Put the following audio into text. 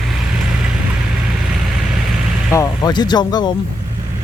ก็ขอชื่นชมครับผม